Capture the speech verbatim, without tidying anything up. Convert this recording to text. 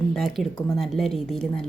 ഉണ്ടാക്കിയെടുക്കുമ്പോൾ നല്ല രീതിയിൽ നല്ല.